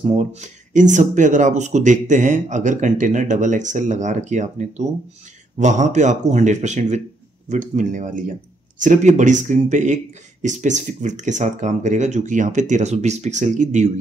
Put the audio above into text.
मोर, इन सब पे अगर आप उसको देखते हैं, अगर कंटेनर XXL लगा रखी है आपने, तो वहाँ पे आपको 100% विड्थ मिलने वाली है। सिर्फ ये बड़ी स्क्रीन पे एक स्पेसिफिक विड्थ के साथ काम करेगा, जो कि यहाँ पे 1320 पिक्सल की दी हुई।